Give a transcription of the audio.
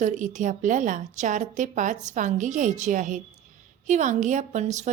तर इथे आपल्याला 4 ते 5 वांगी घ्यायची आहेत. ही वांगी आपण स्वच्छ